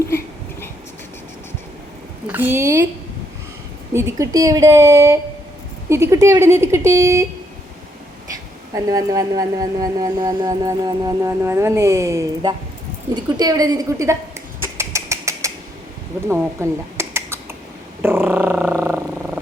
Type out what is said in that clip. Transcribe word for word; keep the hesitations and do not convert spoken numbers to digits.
നിധി, നിധിക്കുട്ടി എവിടെ? നിധിക്കുട്ടി എവിടെ? നിധിക്കുട്ടി വന്ന് വന്ന് വന്ന് വന്ന് വന്ന് വന്ന് വന്ന് വന്ന് വന്ന് വന്ന് വന്ന് വന്ന് വന്ന് വന്ന് വന്നേ. ഇതാ നിധിക്കുട്ടി എവിടെ? നിധിക്കുട്ടി ഇതാ ഇവിടെ നോക്കണില്ല.